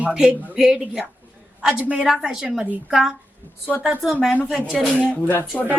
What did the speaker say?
इथे भेट घ्या अजमेरा फॅशन मध्ये. का स्वतःच मॅन्युफॅक्चरिंग आहे, छोट्या.